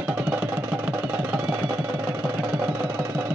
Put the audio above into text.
(no speech)